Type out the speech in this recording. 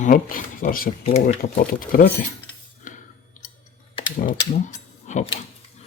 Оп, зараз я попробую капот відкрити. Акуратно. Хоп.